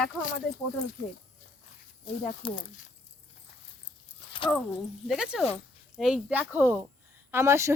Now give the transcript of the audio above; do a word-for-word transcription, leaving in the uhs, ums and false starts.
দেখো আমাদের পটল ক্ষেত, এই দেখো, ও দেখেছো? এই দেখো আমার।